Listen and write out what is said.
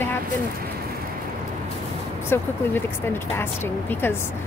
Happen so quickly with extended fasting because